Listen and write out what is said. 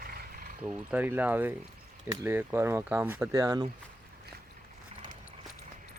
તો ઉતારી લા હવે, એટલે એકવારમાં કામ પતે આનું.